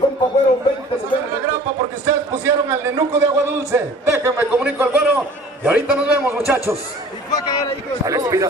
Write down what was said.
Compa Güero, 20 la grapa porque ustedes pusieron al nenuco de agua dulce. Déjenme comunico al güero y ahorita nos vemos, muchachos.